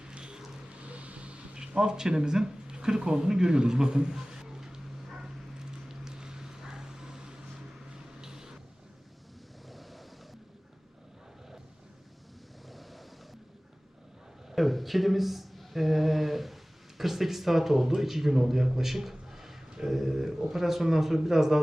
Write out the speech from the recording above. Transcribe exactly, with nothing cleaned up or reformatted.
Alt çenemizin kırık olduğunu görüyoruz bakın. Evet, kedimiz e, kırk sekiz saat oldu, iki gün oldu yaklaşık. E, operasyondan sonra biraz daha